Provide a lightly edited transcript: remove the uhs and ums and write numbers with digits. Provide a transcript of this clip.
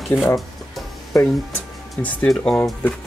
Picking up paint instead of the